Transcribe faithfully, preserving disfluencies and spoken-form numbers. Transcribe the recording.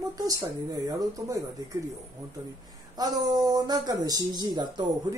も確かにね、やろうと思えばできるよ、本当に。あのー、なんかのシージーだと、フリ